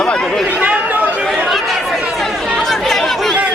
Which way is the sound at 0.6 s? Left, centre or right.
Right.